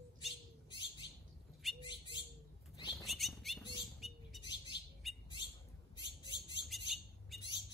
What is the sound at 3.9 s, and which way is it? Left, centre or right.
Bird, centre.